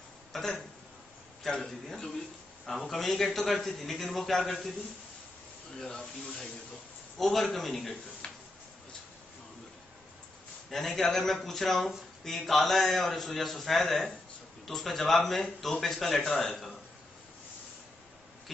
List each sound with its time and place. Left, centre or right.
0.3 s a man's voice: centre
7.2 s a man's voice: centre
8.2 s a sound: centre
10.7 s a man's voice: centre